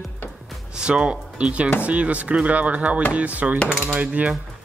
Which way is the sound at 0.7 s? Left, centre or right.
Centre.